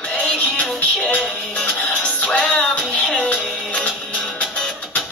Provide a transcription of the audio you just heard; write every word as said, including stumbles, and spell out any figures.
Make it okay. I swear I'll behave.